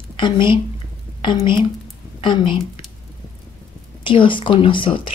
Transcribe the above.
Amén, amén, amén. Dios con nosotros.